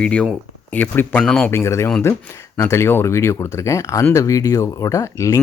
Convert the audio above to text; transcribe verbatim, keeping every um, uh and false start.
Video எப்படி பண்ணணும் அப்படிங்கிறதையும் வந்து நான் தெளிவாக ஒரு வீடியோ கொடுத்துருக்கேன். அந்த வீடியோவோட லிங்க்.